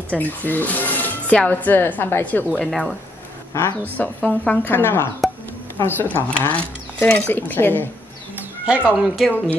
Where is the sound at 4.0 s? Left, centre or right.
Centre.